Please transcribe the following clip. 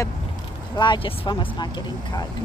Largest farmers market in Calgary.